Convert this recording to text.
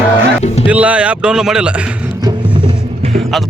ಇಲ್ಲ, app download ಮಾಡಿಲ್ಲ ಅದು.